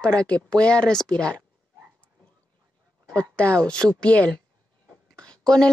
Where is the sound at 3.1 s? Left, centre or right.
Centre.